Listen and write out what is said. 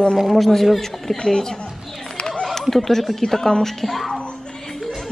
Можно звездочку приклеить. Тут тоже какие-то камушки.